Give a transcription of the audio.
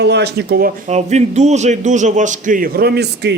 Калашнікова. Він дуже і дуже важкий, громіздкий.